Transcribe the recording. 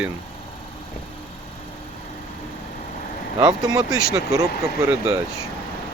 Автоматична коробка передач.